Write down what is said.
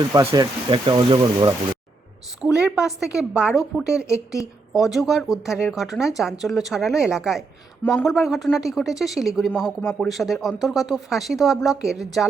পাশে একটা অজগর ধরা পড়ে। স্কুলের পাশ থেকে 12 ফুটের একটি অজগর উদ্ধারের ঘটনায় চাঞ্চল্য ছড়ালো এলাকায়। মঙ্গলবার ঘটনাটি ঘটেছে শিলিগুড়ি মহকুমা পরিষদের অন্তর্গত ফাঁসিদেওয়া ব্লকের।